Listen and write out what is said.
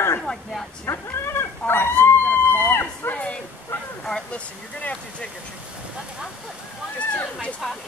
Like that too. All right, so you're gonna call his name. All right, listen, you're gonna have to take your shoes off. Okay, I'll put one shoe in my pocket.